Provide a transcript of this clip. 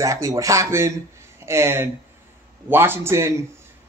Exactly what happened. And Washington.